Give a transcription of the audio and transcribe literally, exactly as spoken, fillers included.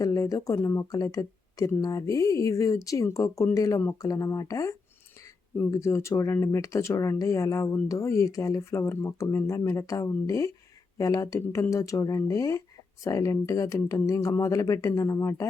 తినలేదు, కొన్ని మొక్కలు అయితే తిన్నవి. ఇవి వచ్చి ఇంకో కుండీలో మొక్కలు అన్నమాట. ఇది చూడండి, మిడత చూడండి ఎలా ఉందో. ఈ కాలీఫ్లవర్ మొక్క మీద మిడత ఉండి ఎలా తింటుందో చూడండి, సైలెంట్గా తింటుంది. ఇంకా మొదలుపెట్టింది అన్నమాట.